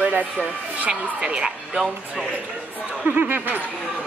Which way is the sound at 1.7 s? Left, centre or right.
Centre.